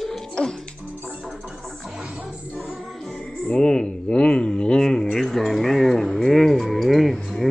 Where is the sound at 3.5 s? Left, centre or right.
Centre.